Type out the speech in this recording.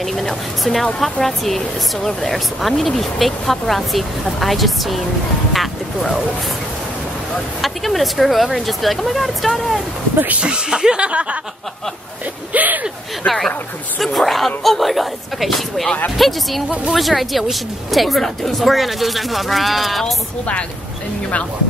Even know. So now paparazzi is still over there. So I'm gonna be fake paparazzi of iJustine at the Grove. I think I'm gonna screw her over and just be like, oh my god, it's Dot Ed. The crowd comes The crowd. Oh my god. Okay, she's waiting. Hey Justine, what was your idea? We should take. We're gonna do some paparazzi. All the full bag in your mouth.